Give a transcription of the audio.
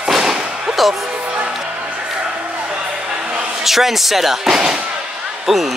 What the? Trendsetter. Boom.